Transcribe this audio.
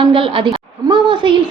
அதிக அமாவாசையில்.